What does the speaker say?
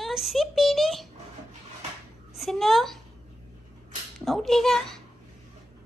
Sleepy đi. Snow. Ngủ đi con.